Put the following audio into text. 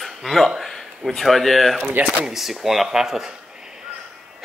Na, úgyhogy amúgy ezt mind visszük holnap, látod?